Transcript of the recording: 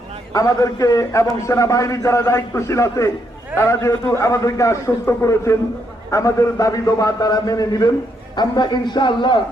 আমাদেরকে এবং সেনাবাহিনীর যারা দায়িত্বশীল আছে তারা যেহেতু আমাদেরকে আশ্বস্ত করেছেন, আমাদের দাবি দাওয়া তারা মেনে নেবেন, আমরা ইনশাআল্লাহ।